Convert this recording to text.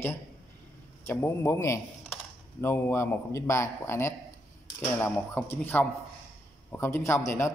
Chứ 144 ngàn. No 1093 của Anet. Cái này là 1090. 1090 thì nó.